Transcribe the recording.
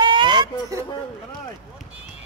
Okay, dribble.